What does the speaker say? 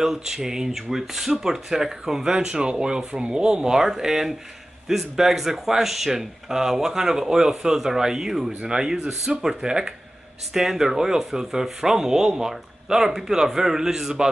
Oil change with SuperTech conventional oil from Walmart, and this begs the question, what kind of oil filter I use? And I use a SuperTech standard oil filter from Walmart. A lot of people are very religious about